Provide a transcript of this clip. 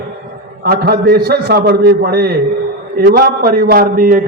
આખા દેશે સાંભળવી પડે એવા પરિવારની એક.